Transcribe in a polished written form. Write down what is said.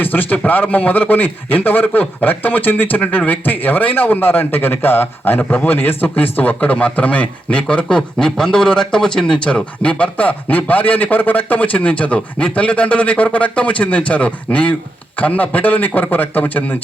సృష్టి ప్రారంభం మొదలుకొని ఇంతవరకు రక్తము చిందించినటువంటి వ్యక్తి ఎవరైనా ఉన్నారంటే కనుక ఆయన ప్రభువైన యేసుక్రీస్తు ఒక్కడు మాత్రమే. నీ కొరకు నీ బంధువులు రక్తము చిందించరు, నీ భర్త నీ భార్య నీ కొరకు రక్తము చిందించదు, నీ తల్లిదండ్రులు నీ కొరకు రక్తము చిందించరు, నీ కన్న బిడ్డలు నీ కొరకు రక్తము చిందించరు.